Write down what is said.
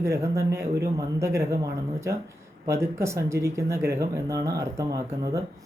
ഗ്രഹം തന്നെ ഒരു മന്ദഗ്രഹമാണെന്ന് വെച്ചാൽ പതുക്കെ സഞ്ചരിക്കുന്ന ഗ്രഹം എന്നാണ് അർത്ഥമാക്കുന്നത്.